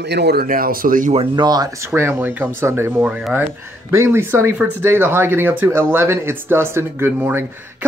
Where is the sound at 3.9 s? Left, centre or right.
Right.